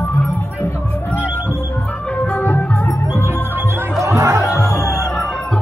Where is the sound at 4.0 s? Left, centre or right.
Right.